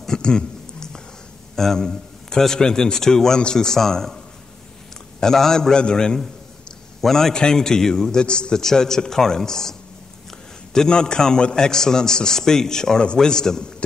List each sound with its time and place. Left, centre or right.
0.0 s a sound: centre
1.5 s a man's voice: centre
5.2 s a man's voice: centre
7.0 s a man's voice: centre
8.6 s a man's voice: centre